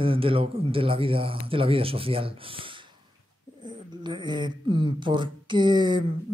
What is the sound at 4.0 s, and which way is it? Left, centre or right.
Speech, centre.